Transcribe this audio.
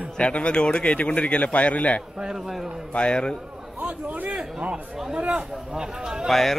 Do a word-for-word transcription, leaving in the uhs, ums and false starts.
ചേട്ടൻ ഇപ്പൊ ലോഡ് കയറ്റിക്കൊണ്ടിരിക്കല്ലേ പയറില്ലേ? പയറ് പയറ്. പയറ്.